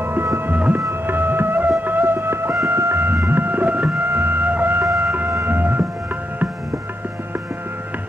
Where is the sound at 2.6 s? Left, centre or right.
Right.